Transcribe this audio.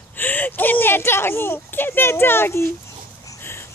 Get that doggy. Get that doggy.